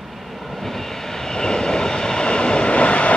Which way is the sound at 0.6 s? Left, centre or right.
Centre.